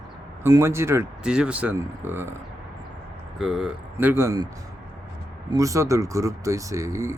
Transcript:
흙먼지를 뒤집어 쓴 그 늙은 물소들 그룹도 있어요.